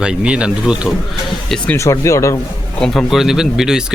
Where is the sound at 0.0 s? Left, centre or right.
Centre.